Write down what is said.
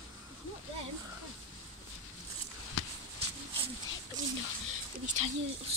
It's not them. I can take the window with these tiny little.